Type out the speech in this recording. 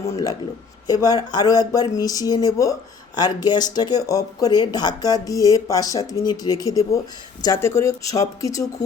লাগলো। এবার আরও একবার মিশিয়ে নেব আর গ্যাসটাকে অফ করে ঢাকা দিয়ে 5-7 মিনিট রেখে দেব, যাতে করে সব কিছু খুব।